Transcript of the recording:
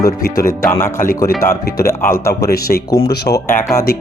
ভিতরে দানা খালি করে তার ভিতরে আলতা ভরে সেই কুমড়ো সহ একাধিক।